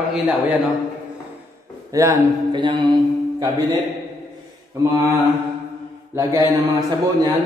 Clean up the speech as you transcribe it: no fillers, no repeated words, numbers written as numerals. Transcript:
Ilaw, ayan oh. Ayan, kanyang cabinet, yung mga lagay ng mga sabon yan.